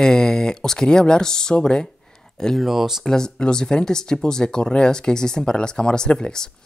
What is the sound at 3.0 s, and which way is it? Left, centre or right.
Speech, centre.